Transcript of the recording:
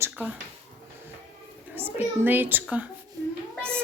Спідничка.